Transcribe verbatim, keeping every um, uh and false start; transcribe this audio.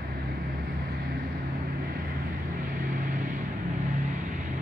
(no speech)